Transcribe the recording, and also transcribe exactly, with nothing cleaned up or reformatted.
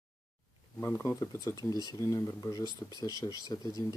Банкнота пятьсот тенге, серийный номер Б Ж сто пятьдесят шесть шестьдесят один.